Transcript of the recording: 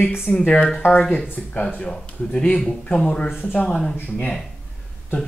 Fixing their targets까지요. 그들이 목표물을 수정하는 중에 the